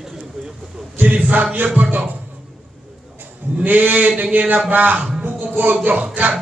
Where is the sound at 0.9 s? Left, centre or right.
Right.